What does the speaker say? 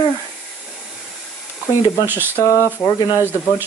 Cleaned a bunch of stuff, organized a bunch